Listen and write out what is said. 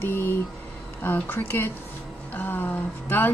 The Cricut.